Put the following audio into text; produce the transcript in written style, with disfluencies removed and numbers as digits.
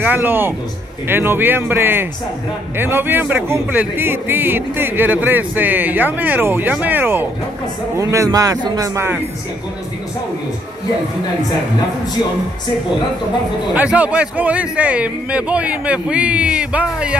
Regalo en noviembre. En noviembre cumple el Titi Tigre 13. Ya mero, ya mero. Un mes más, un mes más. Con los dinosaurios y al finalizar la función se podrán tomar fotografías. Ahí está, pues, como dice, me voy, me fui, vaya.